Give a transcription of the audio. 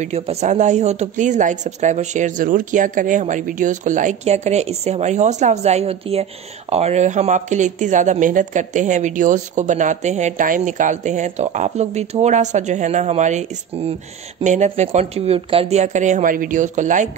Video पसंद आई हो तो please like, subscribe और शेयर ज़रूर किया करें। हमारी वीडियोस को लाइक किया करें, इससे हमारी हौसला अफजाई होती है और हम आपके लिए इतनी ज़्यादा मेहनत करते हैं, वीडियोस को बनाते हैं, टाइम निकालते हैं, तो आप लोग भी थोड़ा सा जो है ना हमारे इस मेहनत में कंट्रीब्यूट कर दिया करें, हमारी वीडियोस को लाइक।